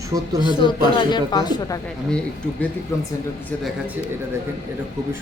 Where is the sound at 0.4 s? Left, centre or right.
Centre.